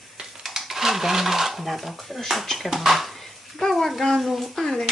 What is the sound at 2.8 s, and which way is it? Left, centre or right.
Speech, centre.